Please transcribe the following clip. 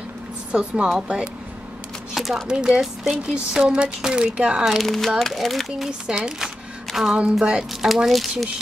It's so small, but she got me this. Thank you so much, Eureka. I love everything you sent. But I wanted to